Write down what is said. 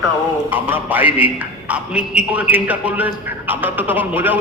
ও আমরা পাইনি। আপনি কি করে চিন্তা করলেন? আপনার তো তখন বোঝা।